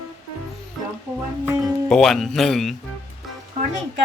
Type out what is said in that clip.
สองปวนนึ่ง ปวนนึ่ง ห่อนึ่งไก